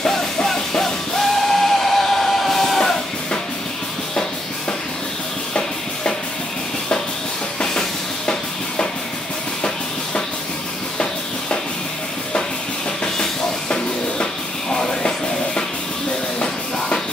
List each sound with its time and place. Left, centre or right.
0.0 s music: centre
5.5 s a sound: left
13.0 s music: left